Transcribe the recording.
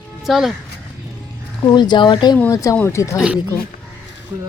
চলো, স্কুল যাওয়াটাই মনে হচ্ছে আমার উচিত হয়নি গো।